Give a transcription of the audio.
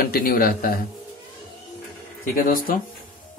Continue रहता है। ठीक है दोस्तों।